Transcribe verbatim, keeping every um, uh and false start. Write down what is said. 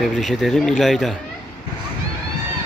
Tebrik ederim İlayda.